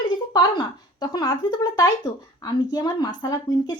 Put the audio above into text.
যেতে পারো না। তখন আদৃত বলে, তাই তো, আমি কি আমার মাসালা কুইনকে